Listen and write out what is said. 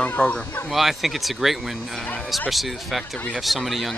Program? Well, I think it's a great win, especially the fact that we have so many young